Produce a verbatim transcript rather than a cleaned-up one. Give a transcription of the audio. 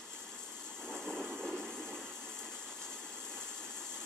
(no speech)